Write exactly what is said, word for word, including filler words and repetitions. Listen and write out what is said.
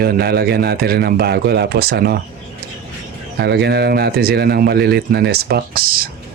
Yun, lalagyan natin rin ng bago. Tapos ano, lalagyan na lang natin sila ng maliliit na nest box.